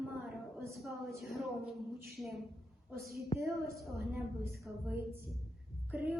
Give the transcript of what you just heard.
Хмара озвалась громом гучним, освітилась огнем блискавиці, вкрила.